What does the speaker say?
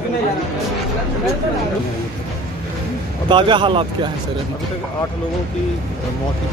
ताज़ा हालात क्या है सर? अभी तक 8 लोगों की मौत की।